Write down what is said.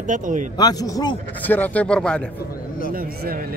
طويل. هات وخرو. سير عطية ب 4000. لا بزاف.